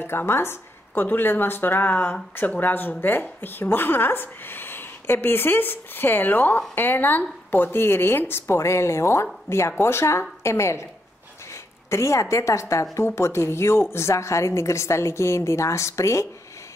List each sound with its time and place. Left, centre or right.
0.0 s speech: left
12.9 s speech: left